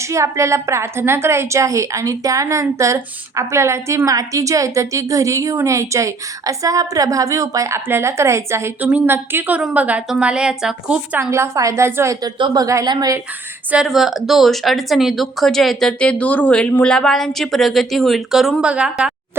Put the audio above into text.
अशी आपल्याला प्रार्थना करायची आहे आणि त्यानंतर आपल्याला ती माती जी आहे तर ती घरी घेऊन यायची आहे. असा हा प्रभावी उपाय आपल्याला करायचा आहे. तुम्ही नक्की करून बघा, तुम्हाला याचा खूप चांगला फायदा जो आहे तर तो बघायला मिळेल. सर्व दोष, अडचणी, दुःख जे आहे तर ते दूर होईल, मुलाबाळांची प्रगती होईल. करून बघा.